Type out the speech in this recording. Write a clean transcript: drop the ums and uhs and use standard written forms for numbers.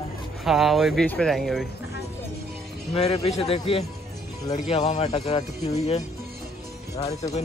हाँ वही बीच पे जाएंगे अभी। मेरे पीछे देखिए लड़की हवा में अटकी हुई है यार, इसे कोई।